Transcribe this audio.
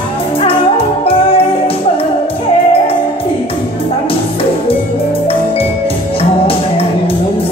Áo bay bờ khe tìm tâm sự, họ hẹn.